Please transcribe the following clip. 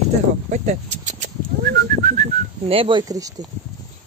Ho, pojďte. Neboj, Krišty.